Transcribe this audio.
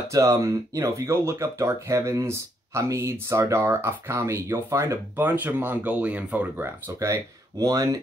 But, you know, if you go look up Dark Heavens, Hamid, Sardar, Afkhami, you'll find a bunch of Mongolian photographs, okay? One